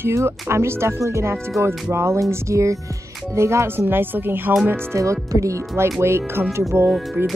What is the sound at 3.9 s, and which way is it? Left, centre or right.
Speech, right.